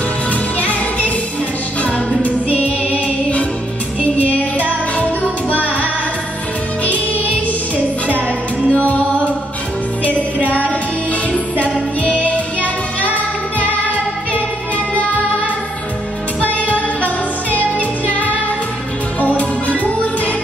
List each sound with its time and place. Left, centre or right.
0.3 s music: left
8.7 s music: left
12.0 s music: left
16.5 s music: left